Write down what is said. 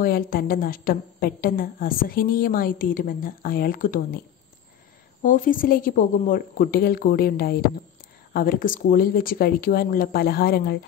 പോയാൽ തന്റെ നഷ്ടം പെട്ടെന്ന് അസഹനീയമായി തീരുമെന്ന് അയാൾക്ക് തോന്നി. ഓഫീസിലേക്ക് പോകുമ്പോൾ കുട്ടികൾ കൂടെയുണ്ടായിരുന്നു. അവർക്ക് സ്കൂളിൽ വെച്ച് കഴിക്കുവാനുള്ള പലഹാരങ്ങൾ.